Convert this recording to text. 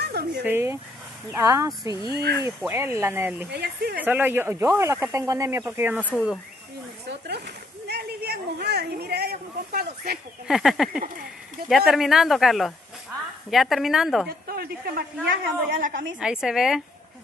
Sí. Ah, sí, fue la Nelly. Ella sí, ¿ves? Solo yo soy la que tengo anemia porque yo no sudo. Y nosotros, Nelly bien mojada, y mire ella como con palo seco. Ya terminando, Carlos. Ya terminando. Yo todo el disco de maquillaje ando ya en la camisa. Ahí se ve.